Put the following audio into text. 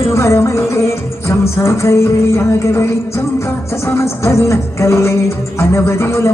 വരമല്ലേ, ശംസായി കൈരളിയാകെ വെളിച്ചം കാത്ത സമസ്ത വിളക്കല്ലേ, അനവധി.